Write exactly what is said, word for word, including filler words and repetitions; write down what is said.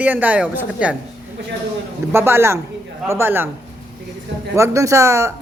Yan tayo, masakit yan. Baba lang. Baba lang. Huwag dun sa.